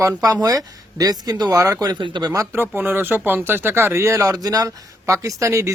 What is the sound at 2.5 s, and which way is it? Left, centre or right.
Speech, right.